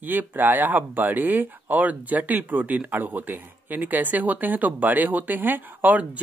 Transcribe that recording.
ये प्रायः बड़े और जटिल प्रोटीन अणु होते हैं। यानी कैसे होते हैं? तो बड़े होते हैं और